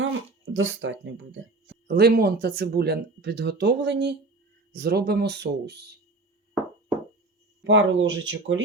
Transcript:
Нам достатньо буде. Лимон та цибуля підготовлені. Зробимо соус. Пару ложечок олії.